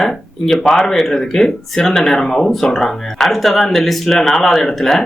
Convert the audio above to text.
இங்க பார்வையிடுறதுக்கு சிறந்த நேரமாகவும் சொல்றாங்க. அடுத்ததா இந்த லிஸ்ட்ல 4வது இடத்துல